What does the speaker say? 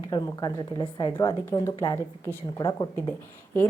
ಮುಖಾಂತರ ತಿಳಿಸ್ತಾ ಇದ್ರು. ಅದಕ್ಕೆ ಒಂದು ಕ್ಲಾರಿಫಿಕೇಷನ್ ಕೂಡ ಕೊಟ್ಟಿದ್ದೆ. ಏನು?